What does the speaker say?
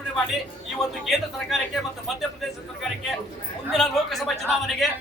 ಮಾಡಿ ಈ ಒಂದು ಕೇಂದ್ರ ಸರ್ಕಾರಕ್ಕೆ ಮತ್ತು ಮಧ್ಯಪ್ರದೇಶ ಸರ್ಕಾರಕ್ಕೆ ಮುಂದಿನ ಲೋಕಸಭಾ ಚುನಾವಣೆಗೆ.